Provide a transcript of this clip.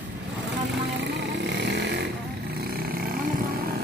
Ana 5.000.